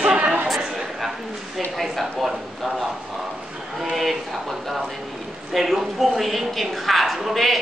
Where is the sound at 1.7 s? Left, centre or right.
Centre.